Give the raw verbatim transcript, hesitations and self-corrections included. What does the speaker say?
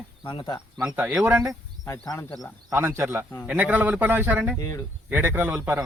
మంగత. మంగత. ఏ ఊరండి? అది తానంచర్ల. తానంచర్ల. ఎన్ని ఎకరాల వరి పొలం వేశారండి? ఏడు. ఏడు ఎకరాల వరి పొలం.